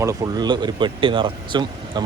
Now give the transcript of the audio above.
നമ്മൾ ഫുള്ള് ഒരു പെട്ടി നിറച്ചും.